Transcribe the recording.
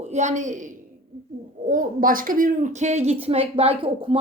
Yani o başka bir ülkeye gitmek, belki okumak.